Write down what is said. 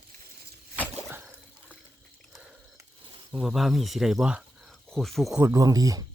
ว่าบ่าวมีสิได้บ่ โคตรฟลุกโคตรดวงดี